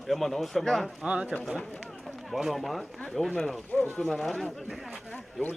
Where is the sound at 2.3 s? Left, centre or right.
Centre.